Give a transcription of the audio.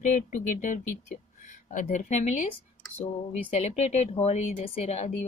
Together with other families. So we celebrated Holi, Dasera,